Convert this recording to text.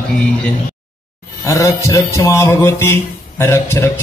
की जय। रक्ष रक्ष माँ भगवती, रक्ष रक्ष।